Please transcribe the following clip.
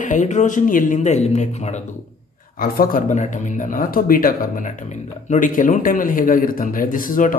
Hydrogen ಎಲ್ಲಿಂದ eliminate ಮಾಡೋದು? Alpha carbon ಆಟಮಿಂದನಾ ಅಥವಾ ಬೀಟಾ ಕಾರ್ಬನ್ ಆಟಮಿಂದ? ನೋಡಿ, ಕೆಲವೊಂದು ಟೈಮ್ನಲ್ಲಿ ಹೇಗಾಗಿರುತ್ತೆ ಅಂದರೆ, this is what.